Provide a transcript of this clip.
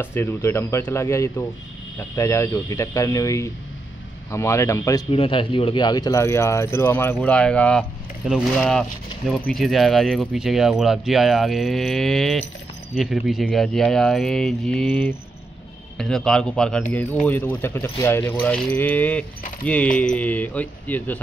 से दूर तो डंपर चला गया। ये तो लगता है ज़्यादा जोर की टक्कर नहीं हुई, हमारे डंपर स्पीड में था इसलिए उड़ के आगे चला गया। चलो हमारा घोड़ा आएगा, चलो घोड़ा देखो पीछे से आएगा, ये को पीछे गया घोड़ा, जी आया आगे, ये फिर पीछे गया, जी आया आगे, जी इसने कार को पार कर दिया। ओ ये तो वो चक्के चक्के आए थे घोड़ा, ये तो।